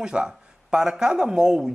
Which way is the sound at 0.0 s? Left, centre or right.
Centre.